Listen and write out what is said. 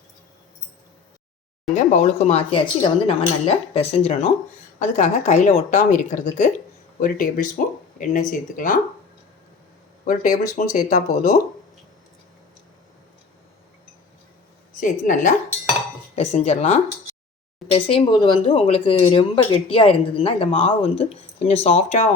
இங்கே பவுலுக்கு மாற்றியாச்சு. இதை வந்து நம்ம நல்லா பிசைஞ்சிடணும். அதுக்காக கையில் ஒட்டாமல் இருக்கிறதுக்கு ஒரு டேபிள் ஸ்பூன் எண்ணெய் சேர்த்துக்கலாம். ஒரு டேபிள் ஸ்பூன் சேர்த்தா போதும். சேர்த்து நல்லா பிசைஞ்சிடலாம். பிசையும் போது வந்து உங்களுக்கு ரொம்ப கெட்டியாக இருந்ததுன்னா இந்த மாவு வந்து கொஞ்சம் சாஃப்டாக.